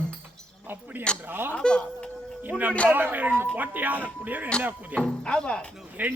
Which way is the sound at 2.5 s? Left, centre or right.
Right.